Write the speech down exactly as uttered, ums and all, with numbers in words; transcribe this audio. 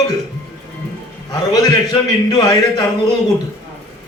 അറുപത് ലക്ഷം ഇൻറ്റു ആയിരത്തി അറുന്നൂറ് കൂട്ട്.